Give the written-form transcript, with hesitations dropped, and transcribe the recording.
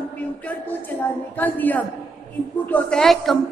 Computer को चलाने का नियम। इनपुट होता है।